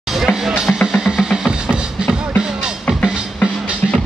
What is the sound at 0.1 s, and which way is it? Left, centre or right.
Music, centre.